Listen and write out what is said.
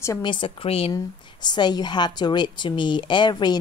Mr. Green say you have to read to me every.